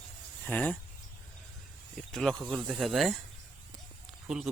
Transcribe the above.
হ্যাঁ, একটু লক্ষ্য করে দেখা যায় ফুলকপি।